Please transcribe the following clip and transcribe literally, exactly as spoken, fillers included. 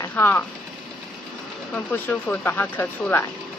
哈，不舒服把它咳出来。